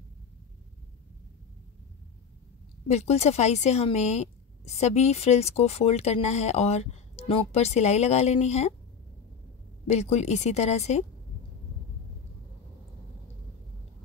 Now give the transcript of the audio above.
बिल्कुल सफाई से हमें सभी फ्रिल्स को फोल्ड करना है और नोक पर सिलाई लगा लेनी है, बिल्कुल इसी तरह से।